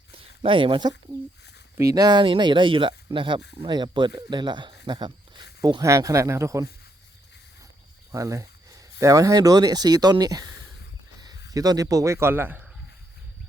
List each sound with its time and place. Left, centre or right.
0.1 s a sound: right
1.8 s speech: centre
8.1 s speech: centre
11.5 s speech: centre